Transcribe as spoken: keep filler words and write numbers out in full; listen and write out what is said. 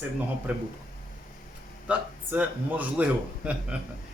Пасивного прибутку. Так, це можливо.